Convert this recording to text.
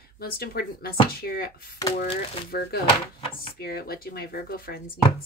Most important message here for Virgo, Spirit. What do my Virgo friends need